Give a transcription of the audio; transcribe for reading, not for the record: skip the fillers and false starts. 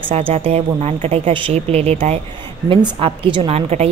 आ जाते हैं, वो नानखटाई का शेप ले लेता है। मीन्स आपकी जो नानखटाई।